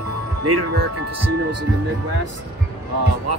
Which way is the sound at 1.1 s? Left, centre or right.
Right.